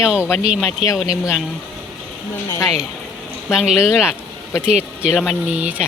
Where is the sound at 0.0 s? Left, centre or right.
Centre.